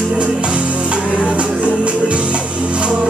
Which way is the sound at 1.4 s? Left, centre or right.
Right.